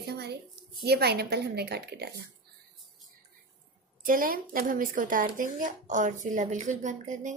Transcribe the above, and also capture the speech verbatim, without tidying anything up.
हमारी ये पाइनएप्पल हमने काट के डाला। चलें अब हम इसको उतार देंगे और चूल्हा बिल्कुल बंद कर देंगे।